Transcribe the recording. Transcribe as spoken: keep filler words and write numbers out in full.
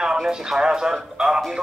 आपने सिखाया सर, आपकी तो।